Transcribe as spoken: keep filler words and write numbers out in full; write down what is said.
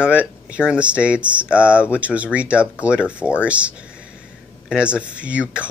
Of it here in the States, uh, which was redubbed Glitter Force. It has a few.